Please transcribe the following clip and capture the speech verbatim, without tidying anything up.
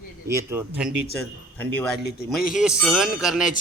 येतो. थंडीचं थंडी वाजली तर म्हणजे हे सहन करण्याची.